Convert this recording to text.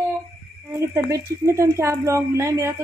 मेरी तबीयत ठीक नहीं तो हम क्या ब्लॉग बनाए, मेरा तो।